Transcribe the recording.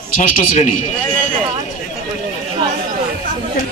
ষষ্ঠ শ্রেণী।